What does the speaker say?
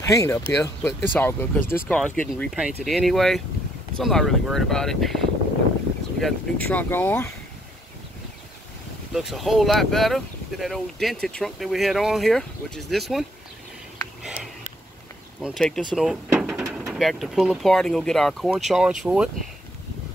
Paint up here, but it's all good because this car is getting repainted anyway, so I'm not really worried about it. So we got the new trunk on. Looks a whole lot better than that old dented trunk that we had on here, which is this one. I'm gonna take this one back to pull apart and go get our core charge for it.